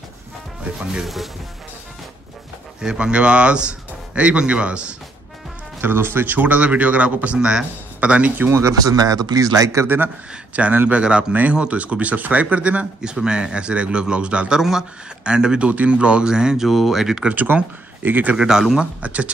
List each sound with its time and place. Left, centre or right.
1.0 s speech: centre
2.8 s speech: centre
5.8 s speech: right
7.3 s speech: centre
8.0 s speech: right
8.5 s speech: right
8.8 s a man's voice: right
9.8 s speech: right
14.6 s speech: centre
17.2 s speech: right
18.3 s speech: centre
18.9 s speech: right